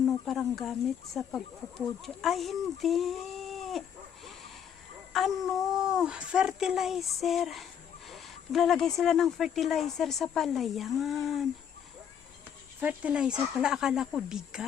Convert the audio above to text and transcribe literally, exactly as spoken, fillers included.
Ano, parang gamit sa pagpupudyo. Ay, hindi. Ano, fertilizer. Naglalagay sila ng fertilizer sa palayan. Fertilizer pala, akala ko bigas.